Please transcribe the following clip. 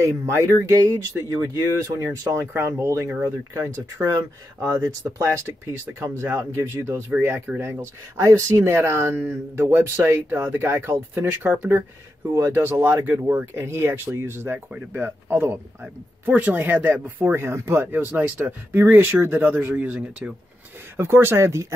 A miter gauge that you would use when you're installing crown molding or other kinds of trim. That's the plastic piece that comes out and gives you those very accurate angles. I have seen that on the website, the guy called Finish Carpenter, who does a lot of good work, and he actually uses that quite a bit. Although I fortunately had that before him, but it was nice to be reassured that others are using it too. Of course, I have the